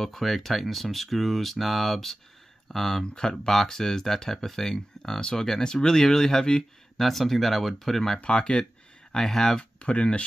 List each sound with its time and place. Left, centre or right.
0.0 s speech: centre
7.0 s speech: centre
8.2 s speech: left
9.1 s speech: centre
9.6 s speech: left